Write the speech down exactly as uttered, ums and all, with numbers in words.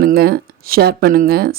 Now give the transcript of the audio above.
பண்ணுங்கள், ஷேர் பண்ணுங்கள்.